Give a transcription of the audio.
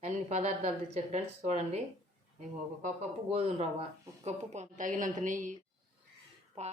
అన్ని పదార్థాలు తెచ్చే ఫ్రెండ్స్ చూడండి. ఒక కప్పు గోధుమ రవ్వ, ఒక కప్పు తగినంత నెయ్యి.